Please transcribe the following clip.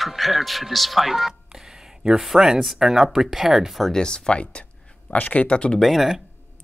Prepared for this fight. Your friends are not prepared for this fight. Acho que aí tá tudo bem, né?